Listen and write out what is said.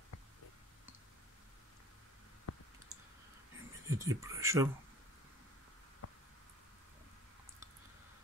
Humidity, pressure.